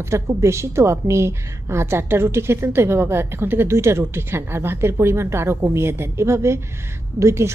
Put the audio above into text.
মাত্রা খুব বেশি, তো আপনি 4টা রুটি খেতেন, তো এভাবে এখন থেকে 2টা রুটি খান আর ভাতের পরিমাণটা আরও কমিয়ে দেন। এভাবে 2-3।